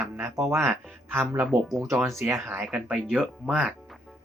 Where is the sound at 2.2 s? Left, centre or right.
Right.